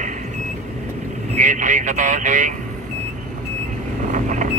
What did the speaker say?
Okay, swing sa to, swing.